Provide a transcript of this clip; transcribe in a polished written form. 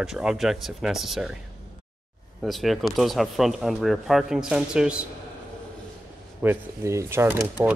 Larger objects if necessary. This vehicle does have front and rear parking sensors with the charging port.